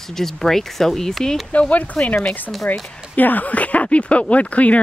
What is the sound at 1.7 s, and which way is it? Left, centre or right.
Speech, left.